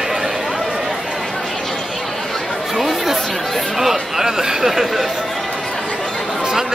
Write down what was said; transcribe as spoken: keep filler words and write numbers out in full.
上手ですね。すごい。ありがとうございます。